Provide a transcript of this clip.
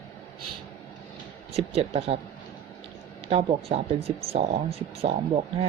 17นะครับ9บวก3เป็น12 12บวก5